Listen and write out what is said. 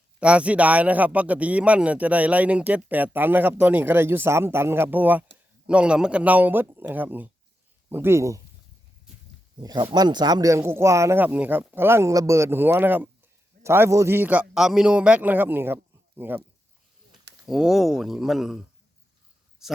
ตาสีดายนะครับ ปกติมันน่ะจะได้ไร่หนึ่ง7-8 ตันนะครับ ตอนนี้ก็ได้อยู่3 ตันครับเพราะว่าน้องนั้นมันก็เน่าเบิดนะครับนี่ บางทีนี่ นี่ครับมัน3 เดือนกว่าๆนะครับนี่ครับกำลังระเบิดหัวนะครับ สายโฟทีกับอะมิโนแบ็กนะครับนี่ครับนี่ครับ โอ้นี่มัน